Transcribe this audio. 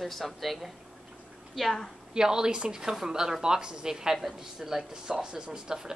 Or something. Yeah. Yeah, all these things come from other boxes they've had, but just like the sauces and stuff for the